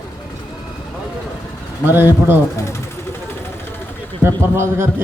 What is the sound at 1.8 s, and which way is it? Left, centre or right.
Speech, right.